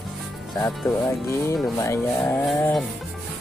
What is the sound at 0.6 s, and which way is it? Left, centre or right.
Music, centre.